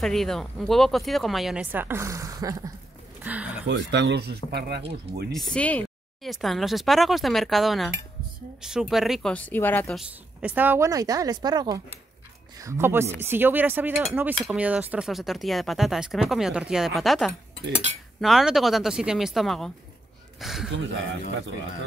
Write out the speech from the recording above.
Preferido, un huevo cocido con mayonesa. Joder, están los espárragos buenísimos. Sí, ahí están, los espárragos de Mercadona. Súper ricos y baratos. Estaba bueno y tal, el espárrago. Jo, pues si yo hubiera sabido, no hubiese comido dos trozos de tortilla de patata. Es que me he comido tortilla de patata. Sí. No, ahora no tengo tanto sitio en mi estómago. Comes a las 4 de la tarde.